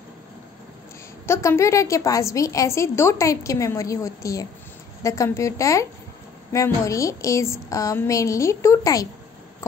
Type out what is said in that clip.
तो कंप्यूटर के पास भी ऐसी दो टाइप की मेमोरी होती है। The computer memory is mainly two type.